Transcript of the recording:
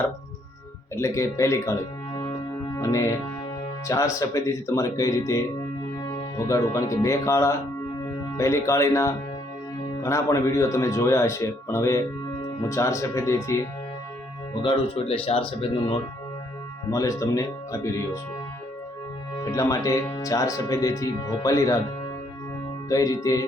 એટલે કે પહેલી કાળી અને ચાર સફેદીથી તમારે કઈ રીતે વગાડવું, કારણ કે બે કાળા પહેલી કાળીના ઘણા પણ વિડીયો તમે જોયા હશે, પણ હવે હું ચાર સફેદીથી વગાડું છું એટલે ચાર સફેદનું નોલેજ તમને આપી રહ્યો છું. એટલા માટે ચાર સફેદીથી ભોપાલી રાગ કઈ રીતે.